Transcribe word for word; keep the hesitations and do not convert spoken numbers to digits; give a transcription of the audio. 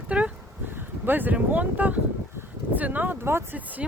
Без ремонту. Ціна двадцять сім.